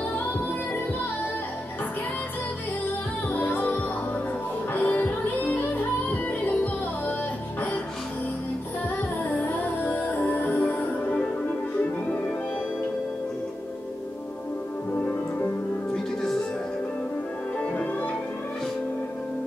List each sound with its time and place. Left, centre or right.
3.3 s music: left
4.7 s music: left
9.3 s music: left
15.9 s music: centre